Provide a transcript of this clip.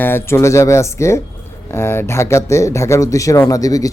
চলে যাবে আজকে ঢাকাতে, ঢাকার উদ্দেশ্যে রওনা দিবে।